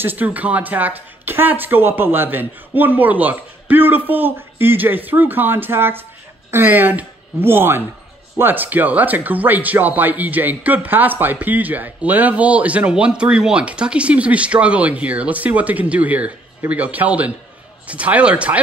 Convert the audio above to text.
Through contact. Cats go up 11. One more look. Beautiful. EJ through contact. And one. Let's go. That's a great job by EJ and good pass by PJ. Louisville is in a 1-3-1. Kentucky seems to be struggling here. Let's see what they can do here. Here we go. Keldon to Tyler.